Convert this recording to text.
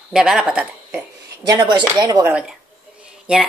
Voy a ver la patata. Ya no puedo, ya no puedo grabar ya.